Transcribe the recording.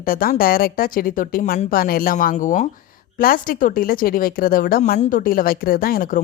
தான் டைரெக்டாக செடி தொட்டி, மண் பானை எல்லாம் வாங்குவோம். பிளாஸ்டிக் தொட்டியில் செடி வைக்கிறத விட மண் தொட்டியில் வைக்கிறது தான் எனக்கு ரொம்ப.